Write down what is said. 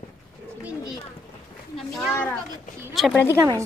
Quindi camminiamo un pochettino. Cioè praticamente.